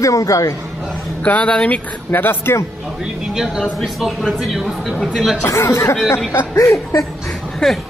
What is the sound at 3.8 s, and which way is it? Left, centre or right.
Speech, centre.